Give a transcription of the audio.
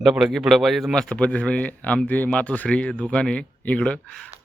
डपडं गिपडं पाहिजे मस्त पद्धतीने. आमची मातोश्री दुकान आहे इकडं.